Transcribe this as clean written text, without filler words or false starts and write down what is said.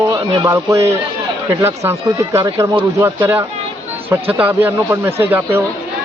અને બાળકોએ કેટલાક સાંસ્કૃતિક કાર્યક્રમો રજૂઆત કર્યા, સ્વચ્છતા અભિયાનનો પણ મેસેજ આપ્યો.